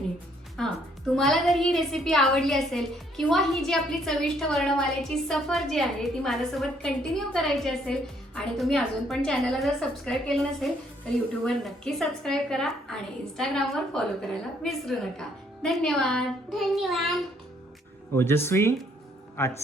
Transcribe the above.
हां, तुम्हाला जर ही रेसिपी आवडली असेल किंवा ही जी आपली चविष्ट वर्णमालेची सफर जी आहे ती माझ्यासोबत कंटिन्यू करायची असेल आणि तुम्ही अजून पण चॅनलला जर सबस्क्राईब केलं नसेल तर यूट्यूबवर नक्की सबस्क्राईब करा आणि इंस्टाग्रामवर फॉलो करायला विसरू नका. धन्यवाद. धन्यवाद. ओजस्वी आज.